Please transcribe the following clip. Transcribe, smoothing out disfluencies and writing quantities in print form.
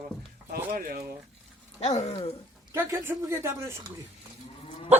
Ağvar ya o. Te ke çi bige debre suguri.